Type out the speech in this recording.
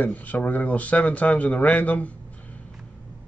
So we're going to go 7 times in the random.